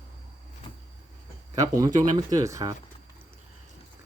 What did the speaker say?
ครับผมโจ๊กนายไม่เกิดครับ